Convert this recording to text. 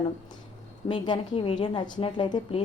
మీకు కనుక ఈ వీడియో నచ్చినట్లయితే ప్లీజ్.